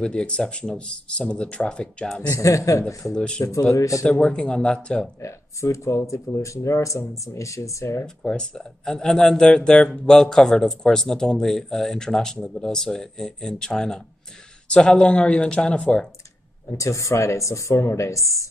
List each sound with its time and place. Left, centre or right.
0.0 s speech: centre
2.2 s speech: left
3.2 s speech: centre
3.7 s speech: left
4.0 s speech: centre
5.2 s speech: left
8.2 s speech: centre
16.7 s speech: left